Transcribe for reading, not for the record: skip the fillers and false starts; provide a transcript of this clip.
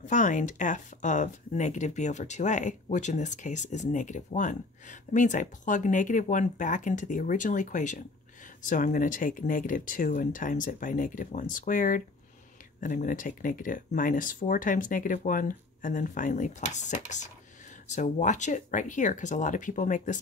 Find f of negative b over 2a, which in this case is negative 1. That means I plug negative 1 back into the original equation. So I'm going to take negative 2 and times it by negative 1 squared. Then I'm going to take minus 4 times negative 1, and then finally plus 6. So watch it right here, because a lot of people make this